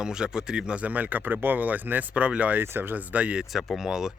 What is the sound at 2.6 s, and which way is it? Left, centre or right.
Speech, right.